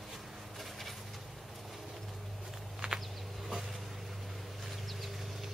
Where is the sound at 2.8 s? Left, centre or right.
Right.